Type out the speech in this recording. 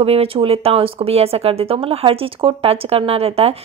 भी मैं छू लेता हूँ, उसको भी ऐसा कर देता हूँ, मतलब हर चीज़ को टच करना रहता है।